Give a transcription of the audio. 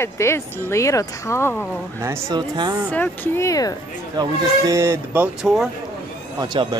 At this little town. Nice little town. So cute. So we just did the boat tour. Watch out, buddy.